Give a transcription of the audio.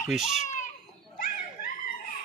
Fish.